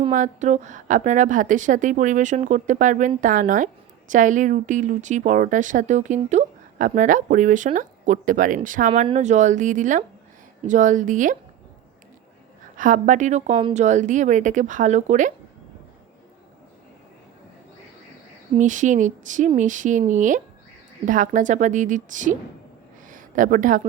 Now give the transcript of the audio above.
শুধুমাত্র আপনারা ভাতের সাথেই পরিবেশন করতে পারবেন তা নয়, চাইলে রুটি, লুচি, পরোটার সাথেও কিন্তু আপনারা পরিবেশনা করতে পারেন। সামান্য জল দিয়ে দিলাম। জল দিয়ে হাফ বাটিরও কম জল দিয়ে এবার এটাকে ভালো করে মিশিয়ে নিচ্ছি। মিশিয়ে নিয়ে ঢাকনা চাপা দিয়ে দিচ্ছি। তারপর ঢাকনা।